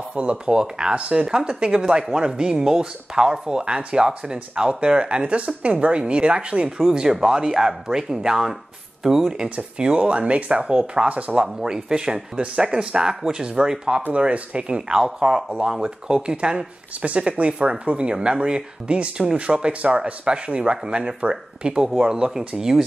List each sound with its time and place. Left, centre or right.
0.1 s speech: right
9.0 s speech: centre
9.8 s speech: right
11.3 s speech: centre
14.1 s speech: right
15.0 s speech: centre
22.6 s speech: centre